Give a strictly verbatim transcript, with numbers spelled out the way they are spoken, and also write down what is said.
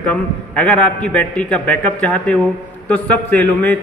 कम। अगर आपकी बैटरी का बैकअप चाहते हो तो सब सेलों में।